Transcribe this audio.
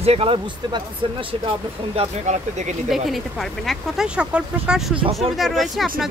যে কালার বুঝতে পারছেন না সেটা আপনি ফোন দিয়ে আপনি কালারটা দেখে নিতে পারবেন। এক কথায় সকল প্রকার সুযোগ সুবিধা রয়েছে। আপনার।